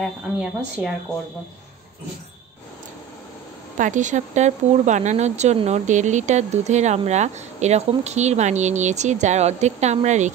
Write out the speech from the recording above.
আমি এখন শেয়ার করব। পাটিসাপটার পুর বানানোর জন্য 1.5 লিটার দুধের আমরা এরকম ক্ষীর বানিয়ে নিয়েছি, যার অর্ধেকটা আমরা রেখে।